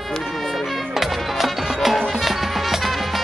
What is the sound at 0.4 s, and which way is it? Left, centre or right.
Music, centre.